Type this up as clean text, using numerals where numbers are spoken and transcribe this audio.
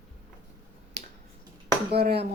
Беремо.